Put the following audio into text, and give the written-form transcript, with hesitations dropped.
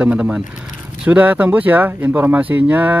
Teman-teman. Sudah tembus ya informasinya.